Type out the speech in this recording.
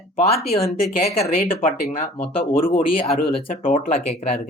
Party வந்துட்டு கேட்குற rate பார்த்தீங்கன்னா மொத்தம் 1,60,00,000 டோட்டலாக கேட்குறாரு.